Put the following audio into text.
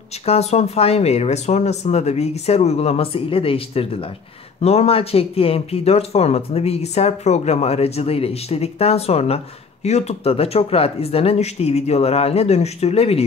Çıkan son firmware ve sonrasında da bilgisayar uygulaması ile değiştirdiler. Normal çektiği MP4 formatını bilgisayar programı aracılığıyla işledikten sonra YouTube'da da çok rahat izlenen 3D videolar haline dönüştürülebiliyor.